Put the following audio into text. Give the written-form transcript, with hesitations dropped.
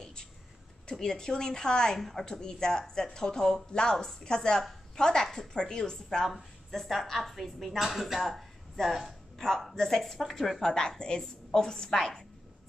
To be the tuning time or to be the total loss, because the product produced from the startup phase may not be the satisfactory product is off spec.